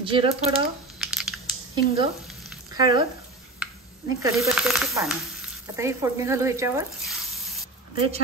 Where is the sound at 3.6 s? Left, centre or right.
Centre.